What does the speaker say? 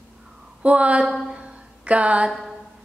What God